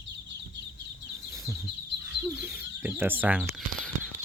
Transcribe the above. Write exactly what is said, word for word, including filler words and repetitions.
เป็นตาสั่ง